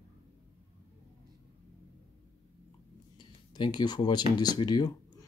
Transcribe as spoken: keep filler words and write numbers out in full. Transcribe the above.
Thank you for watching this video.